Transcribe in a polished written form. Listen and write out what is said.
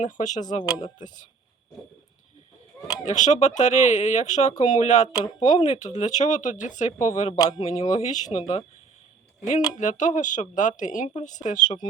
Не хоче заводитись. Якщо акумулятор повний, то для чого тоді цей повербанк? Мені логічно, да? Він для того, щоб дати імпульси, щоб